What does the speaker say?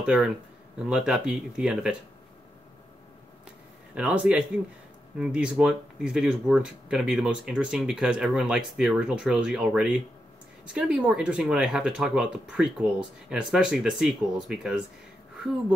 There and let that be the end of it. And honestly, I think these videos weren't going to be the most interesting because everyone likes the original trilogy already. It's going to be more interesting when I have to talk about the prequels, and especially the sequels, because whoo.